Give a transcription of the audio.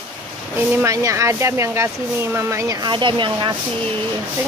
Ini maknya Adam yang kasih nih, mamanya Adam yang kasih.